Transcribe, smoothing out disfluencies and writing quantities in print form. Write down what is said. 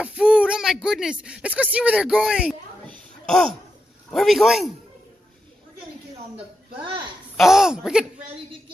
Food, oh my goodness. Let's go see where they're going. Oh, where are we going? We're gonna get on the bus. Oh, we're getting ready to